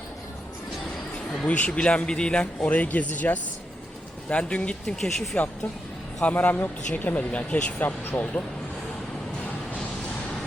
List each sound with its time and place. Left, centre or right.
1.5 s speech: left
2.6 s speech: left
4.9 s speech: centre
6.2 s speech: left
7.3 s speech: left